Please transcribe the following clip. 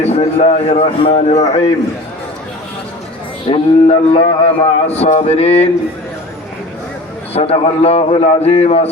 বিসমিল্লাহির রহমানির রহিম। ইন্নাল্লাহা মা'আস সাবিরিন। সাদাকাল্লাহুল আযীম।